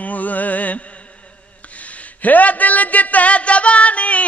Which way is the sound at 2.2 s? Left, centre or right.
Left.